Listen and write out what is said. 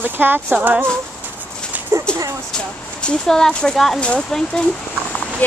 The cats are. I almost fell. You saw that Forgotten Rosebank thing?